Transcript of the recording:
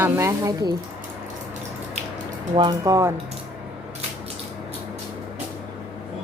แม่ให้ที วางก่อน